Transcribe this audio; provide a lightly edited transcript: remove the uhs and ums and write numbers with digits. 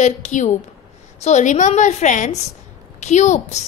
Cube. So remember friends, cubes.